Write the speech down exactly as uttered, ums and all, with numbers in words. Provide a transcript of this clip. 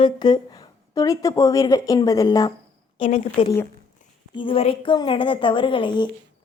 துடித்து போவீர்கள் என்பதெல்லாம் எனக்கு தெரியும். இதுவரைக்கும் நடந்த தவறுகளையே.